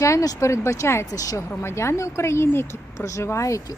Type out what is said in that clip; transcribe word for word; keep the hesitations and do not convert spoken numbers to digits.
Звичайно ж, передбачається, що громадяни України, які проживають